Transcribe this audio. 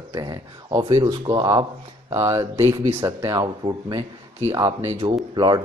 हैं और फिर उसको आप देख भी सकते हैं आउटपुट में कि आपने जो प्लॉट।